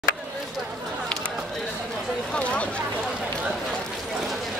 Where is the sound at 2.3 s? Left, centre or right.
Centre.